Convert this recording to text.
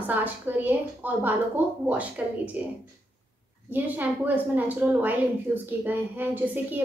Massage करिए और बालों को वॉश कर लीजिए। ये जो शैम्पू है इसमें natural oil infuse किए गए हैं, जिससे कि ये